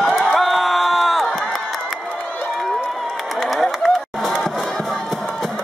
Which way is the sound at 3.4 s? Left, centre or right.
Centre.